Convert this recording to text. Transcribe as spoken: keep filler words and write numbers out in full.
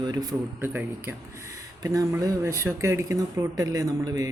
ഒരു ഫ്രൂട്ട് കഴിക്കാം. പിന്നെ നമ്മൾ വിഷമൊക്കെ അടിക്കുന്ന ഫ്രൂട്ടല്ലേ നമ്മൾ.